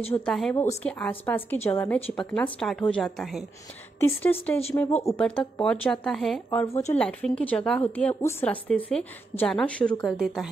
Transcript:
होता है वो उसके आसपास की जगह में चिपकना स्टार्ट हो जाता है। तीसरे स्टेज में वो ऊपर तक पहुंच जाता है और वो जो लैट्रिन की जगह होती है उस रास्ते से जाना शुरू कर देता है।